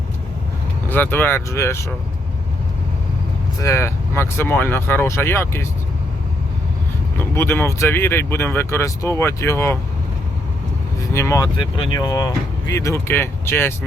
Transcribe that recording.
Затверджує, що це максимально хороша якість. Ну, будемо в це вірити, будемо використовувати його, знімати про нього відгуки чесні.